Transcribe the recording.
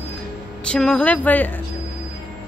Чи могли б ви